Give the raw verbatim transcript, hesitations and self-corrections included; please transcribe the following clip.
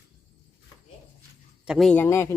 จักมีหยังแน่พี่